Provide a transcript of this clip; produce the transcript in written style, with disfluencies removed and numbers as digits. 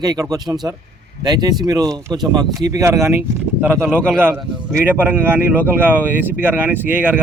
ఇక్కడికి వచ్చినాం సార్. దయచేసి మీరు కొంచెం మాకు సిపి గారు కానీ, తర్వాత లోకల్గా మీడియా పరంగా కానీ, లోకల్గా ఏసీపీ గారు కానీ, సిఐ గారు.